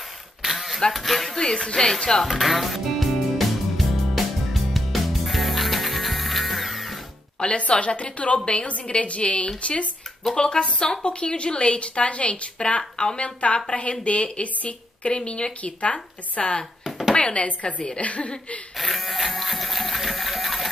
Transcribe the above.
Bater tudo isso, gente, ó. Olha só, já triturou bem os ingredientes. Vou colocar só um pouquinho de leite, tá, gente? Pra aumentar, pra render esse creminho aqui, tá? Essa maionese caseira.